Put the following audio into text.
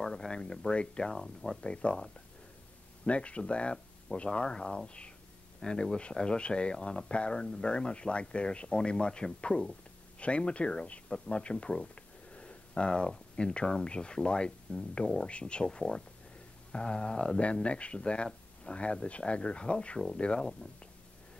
Sort of having to break down what they thought. Next to that was our house, and it was, as I say, on a pattern very much like theirs, only much improved. Same materials, but much improved in terms of light and doors and so forth. Then next to that, I had this agricultural development.